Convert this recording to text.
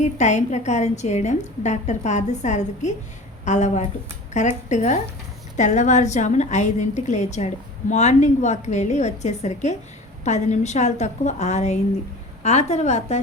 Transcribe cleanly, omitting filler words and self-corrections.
Time ప్రకారం చేయడం doctor పార్థసారథికి అలవాటు. కరెక్ట్గా తెల్లవారుజామున 5ంటికి లేచాడు. మార్నింగ్ వాక్ వెళ్ళి వచ్చేసరికి 10 నిమిషాలు తక్కువ 6 అయింది. ఆ తర్వాత.